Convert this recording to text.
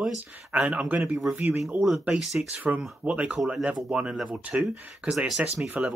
And I'm going to be reviewing all of the basics from what they call like level 1 and level 2, because they assess me for level